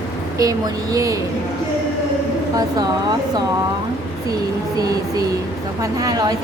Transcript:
เอโมนิเย่ พ.ศ. 2444 2500